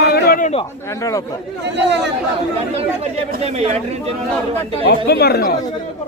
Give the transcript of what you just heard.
രണ്ടാളൊപ്പം. ഒപ്പം പറഞ്ഞോ.